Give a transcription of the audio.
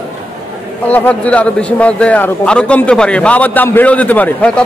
আল্লাহ পাক যদি আরো বেশি মাছ দেয় আরো কমতে পারে, বা আবার দাম বেড়েও যেতে পারে। হ্যাঁ।